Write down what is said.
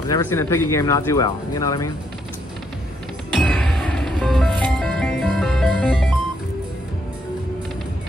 I've never seen a piggy game not do well. You know what I mean?